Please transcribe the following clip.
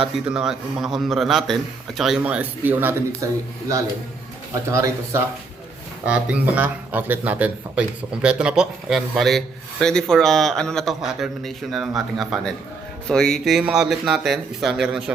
At dito na yung mga home run natin at saka yung mga SPO natin dito sa ilalim at saka rito sa ating mga outlet natin. Okay, so kompleto na po. Ayan, bale, ready for ano na to, termination na ng ating panel. So ito yung mga outlet natin. Isa meron na siya.